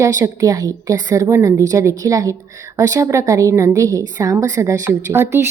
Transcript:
शक्ती आहे त्या सर्व नंदीच्या देखील आहेत. अशा प्रकारे नंदी हे सांब सदाशिवचे अतिशय.